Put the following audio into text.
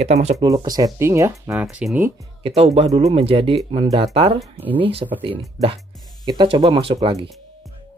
Kita masuk dulu ke setting ya. Nah, ke sini kita ubah dulu menjadi mendatar ini seperti ini. Dah, kita coba masuk lagi.